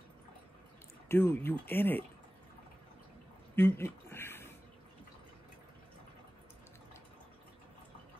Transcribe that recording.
Dude, you in it. You.